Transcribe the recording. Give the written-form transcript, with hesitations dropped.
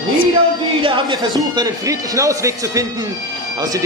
Wieder und wieder haben wir versucht, einen friedlichen Ausweg zu finden aus den